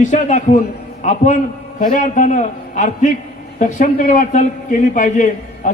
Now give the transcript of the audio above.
दिशा दाखवून आपण खऱ्या अर्थानं आर्थिक सक्षमतेकडे वाटचाल केली पाहिजे.